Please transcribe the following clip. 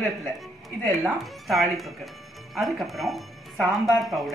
கருவேப்பிலை, இதெல்லாம் தாளிப்புக்கு. அதுக்கப்புறம் சாம்பார் பவுடர்.